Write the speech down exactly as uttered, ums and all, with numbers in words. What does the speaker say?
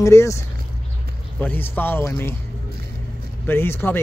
It is, but he's following me. But he's probably